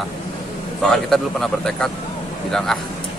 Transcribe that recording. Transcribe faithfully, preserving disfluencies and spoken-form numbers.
Bahkan kita dulu pernah bertekad bilang, ah.